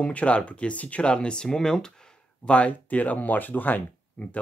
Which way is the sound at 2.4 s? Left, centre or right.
Left.